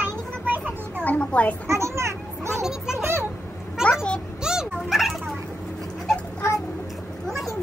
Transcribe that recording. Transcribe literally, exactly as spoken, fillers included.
Hindi ko ma-force dito. Ano ma-force? O, game na. Five minutes lang, game. Bakit? Game! Oh, nakakatawa. Oh, matindi.